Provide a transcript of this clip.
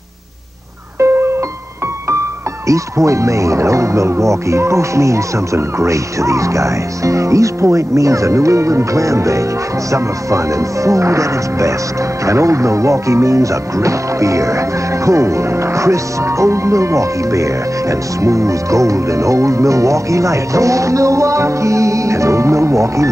Eastpoint, Maine and Old Milwaukee both mean something great to these guys. East Point means a New England clam bake, summer fun, and food at its best. And Old Milwaukee means a great beer. Cold, crisp Old Milwaukee beer and smooth, golden Old Milwaukee Light. Old Milwaukee. And Old Milwaukee.